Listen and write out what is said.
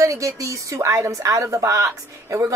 Going to get these two items out of the box and we're